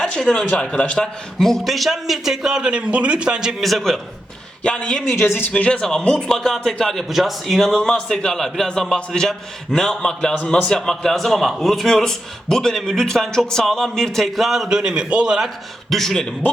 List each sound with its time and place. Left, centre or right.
0.5 s a man's voice: centre
1.4 s a man's voice: centre
3.6 s speech: centre
4.6 s a man's voice: centre
5.2 s speech: left
5.5 s a man's voice: left
6.1 s a man's voice: centre
10.7 s a man's voice: centre
14.8 s a man's voice: centre
15.9 s a man's voice: centre